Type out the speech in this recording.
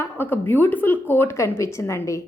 ఒక beautiful coat కనిపించిందండి.